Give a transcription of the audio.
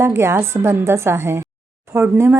Gas बंदच आहे. फोडणीमध्ये.